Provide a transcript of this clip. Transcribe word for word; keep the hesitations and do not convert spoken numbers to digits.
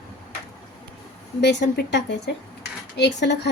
बेसन पीठ टाकायचं आहे. एक सलग.